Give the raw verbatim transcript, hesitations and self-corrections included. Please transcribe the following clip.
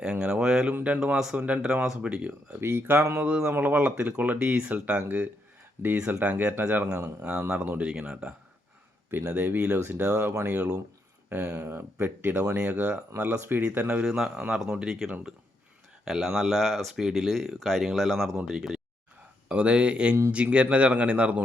എങ്ങനെ പോയാലും രണ്ട് മാസം രണ്ടര മാസം പിടിക്കും. അപ്പോൾ ഈ കാണുന്നത് നമ്മളെ വള്ളത്തിലേക്കുള്ള diesel tank diesel tank കയറ്റുന്ന ചടങ്ങാണ് നടന്നുകൊണ്ടിരിക്കുന്നത് കേട്ടോ. പിന്നെ അതേ വീൽ ഹൗസിന്റെ പണികളും പെട്ടിയുടെ പണിയൊക്കെ നല്ല സ്പീഡിൽ തന്നെ അവർ നടന്നുകൊണ്ടിരിക്കുന്നുണ്ട്. എല്ലാം നല്ല സ്പീഡിൽ കാര്യങ്ങളെല്ലാം നടന്നുകൊണ്ടിരിക്കുന്നു. അപ്പോൾ അതേ എൻജിൻ കയറ്റുന്ന ചടങ്ങാണ് ഈ നടന്നു.